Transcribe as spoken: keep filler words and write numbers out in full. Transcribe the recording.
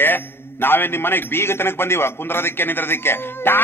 ನಾವೇ ನಿಮ್ ಮನೆಗೆ ಬೀಗ ತನಕ ಬಂದೀವ ಕುಂದ್ರದಕ್ಕೆ ನಿಂದ್ರದಕ್ಕೆ.